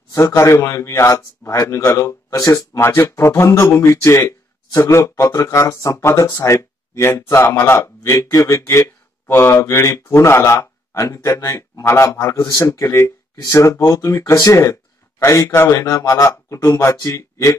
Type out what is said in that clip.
सहकार्यामुळे मी आज बाहेर निघालो. तसेच माझे प्रबंधभूमीचे सगळं पत्रकार संपादक साहेब यांचा मला वेगवेगळे वेळी फोन आला आणि त्यांनी मला मार्गदर्शन केले की शरद भाऊ तुम्ही कसे आहेत, काही का होईना मला कुटुंबाची एक.